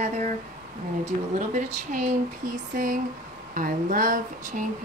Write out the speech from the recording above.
We're going to do a little bit of chain piecing. I love chain